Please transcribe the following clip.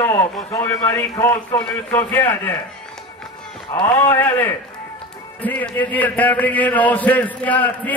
Och så har vi Marie Karlsson ut som fjärde. Ja, härligt! Tredje deltävlingen av svenska.